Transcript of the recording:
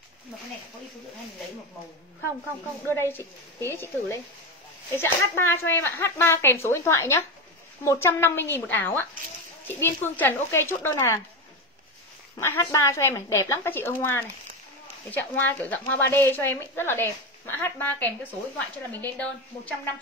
Nhưng mà cái này có ghi số lượng hay mình lấy một màu? Không không không, đưa đây chị, tí chị thử lên. Để chị H3 cho em ạ, H3 kèm số điện thoại nhá. 150.000 một áo ạ. Chị Biên Phương Trần ok chốt đơn hàng. Mã H3 cho em này, đẹp lắm các chị ơi, hoa này. Để chị hoa kiểu dạng hoa 3D cho em ấy, rất là đẹp. Mã H3 kèm cái số điện thoại cho là mình lên đơn 150.